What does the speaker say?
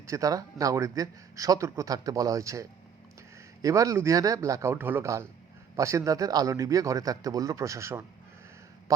তারা। নাগরিকদের সতর্ক থাকতে বলা হয়েছে। এবার লুধিয়ানায় ব্ল্যাকআউট হলো কাল। বাসিন্দাদের আলো নিভিয়ে ঘরে থাকতে বলল প্রশাসন।